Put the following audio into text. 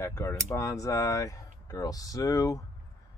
Back Garden Bonsai, Girl Sue.